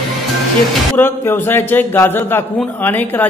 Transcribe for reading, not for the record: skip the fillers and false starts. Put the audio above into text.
शेतीपूरक व्यवसायाचे गाजर दाखवून अनेक.